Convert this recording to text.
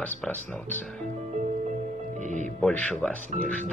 Вас проснуться. И больше вас не жду.